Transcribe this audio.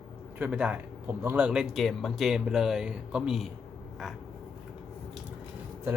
ช่วยไม่ได้ ผมต้องเลิกเล่นเกมบางเกมไปเลยก็มี อ่ะ เสร็จ